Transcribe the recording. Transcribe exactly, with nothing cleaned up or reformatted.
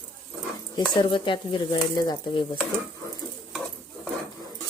हे सर्व त्यात विरघळलं जातं व्यवस्थित.